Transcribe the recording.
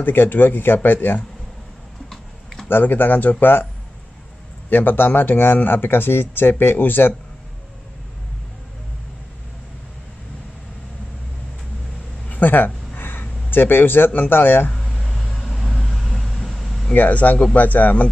32 GB ya. Lalu kita akan coba yang pertama dengan aplikasi CPU-Z. CPU-Z mental ya, nggak sanggup baca.